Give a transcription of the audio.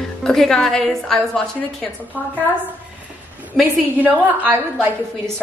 Okay guys, I was watching the Canceled podcast. Macy, you know what? I would like if we just